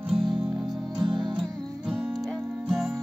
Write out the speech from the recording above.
(no speech)